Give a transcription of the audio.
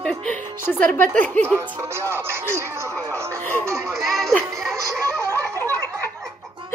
Și sărbătoriți! Cine să trăiască?